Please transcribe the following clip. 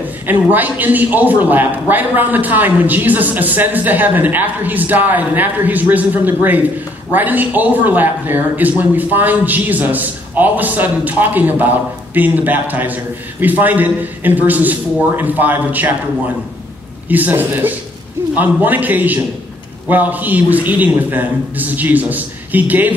And right in the overlap, right around the time when Jesus ascends to heaven after he's died and after he's risen from the grave, right in the overlap there is when we find Jesus all of a sudden talking about being the baptizer. We find it in verses 4 and 5 of chapter 1. He says this, on one occasion, while he was eating with them, this is Jesus, he gave